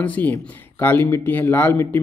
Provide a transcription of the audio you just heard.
सी है? काली मिट्टी है। लाल मिट्टी।